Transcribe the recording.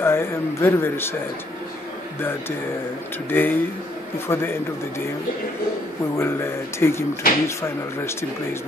I am very, very sad that today, before the end of the day, we will take him to his final resting place.